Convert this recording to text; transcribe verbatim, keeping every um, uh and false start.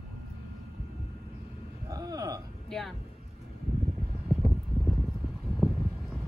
Ah. Yeah.